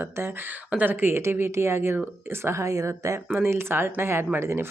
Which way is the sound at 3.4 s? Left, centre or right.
Right.